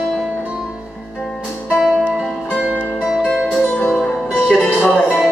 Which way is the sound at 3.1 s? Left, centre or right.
Centre.